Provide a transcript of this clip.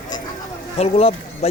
ফলগুলা।